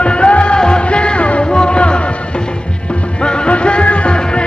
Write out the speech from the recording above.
Low down woman, I'm a down.